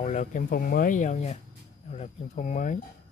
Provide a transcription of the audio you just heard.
Lượt em phun mới vô nha, đầu lượt em phun mới.